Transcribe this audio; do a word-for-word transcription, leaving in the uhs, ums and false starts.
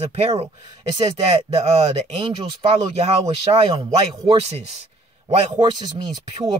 Apparel. It says that the uh, the angels followed Yahweh Shai on white horses. White horses means pure.